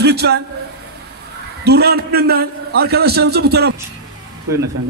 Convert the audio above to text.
Lütfen. Duran önünden arkadaşlarımızı bu tarafa. Buyurun efendim.